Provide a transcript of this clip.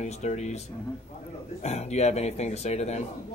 30s. Do you have anything to say to them?